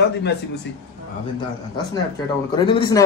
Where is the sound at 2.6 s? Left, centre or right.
Centre.